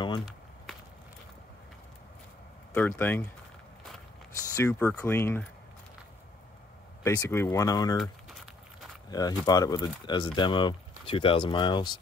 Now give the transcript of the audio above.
Going. Third thing, super clean. Basically one owner. He bought it as a demo, 2,000 miles.